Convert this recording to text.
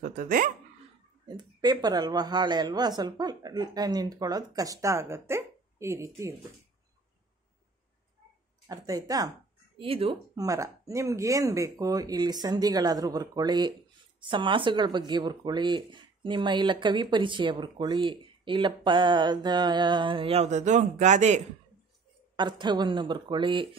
ನಿಂತ್ಕೋತದೆ. ಇದು ಪೇಪರ್ ಅಲ್ವಾ, ಹಾಳೆ ಅಲ್ವಾ, ಸ್ವಲ್ಪ ನಿಂತ್ಕೊಳ್ಳೋದು ಕಷ್ಟ ಆಗುತ್ತೆ. ಈ ರೀತಿ ಇರಬೇಕು. ಅರ್ಥ ಆಯ್ತಾ? ಇದು ಮರ. ನಿಮ್ಗೇನು ಬೇಕು ಇಲ್ಲಿ ಸಂಧಿಗಳಾದರೂ ಬರ್ಕೊಳ್ಳಿ, ಸಮಾಸಗಳ ಬಗ್ಗೆ ಬರ್ಕೊಳ್ಳಿ, ನಿಮ್ಮ ಇಲ್ಲ ಕವಿ ಪರಿಚಯ ಬರ್ಕೊಳ್ಳಿ, ಇಲ್ಲ ಯಾವುದದು ಗಾದೆ ಅರ್ಥವನ್ನು ಬರ್ಕೊಳ್ಳಿ.